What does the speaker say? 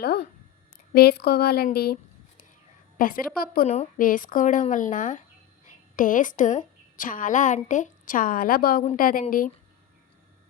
వేసుకోవాలండి. పెసరపప్పును వేసుకోవడం వలన టేస్ట్ చాలా అంటే చాలా బాగుంటుందండి.